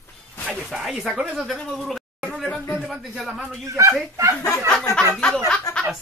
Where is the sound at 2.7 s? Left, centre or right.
Centre.